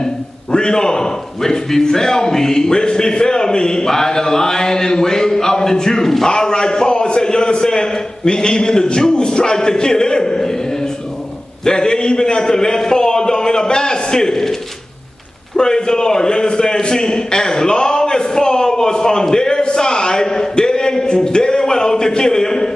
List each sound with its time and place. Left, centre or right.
0.0 s a man's voice: centre
11.6 s a man's voice: centre
15.5 s a man's voice: centre